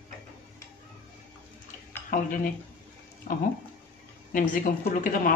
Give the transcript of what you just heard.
حاولنا اهو نمزجهم كله كده مع.